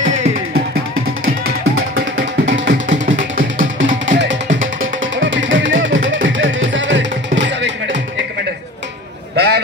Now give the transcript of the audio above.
थोड़ा पीछे भैया, थोड़ा पीछे। एक मिनट, एक मिनट।